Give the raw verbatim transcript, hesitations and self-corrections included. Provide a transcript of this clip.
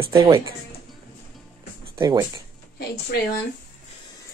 Stay awake. Stay awake. Hey, Raylan.